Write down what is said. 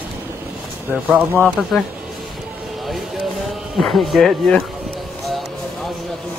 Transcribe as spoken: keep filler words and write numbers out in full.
Is there a problem, officer? Are you good, man? Good, you?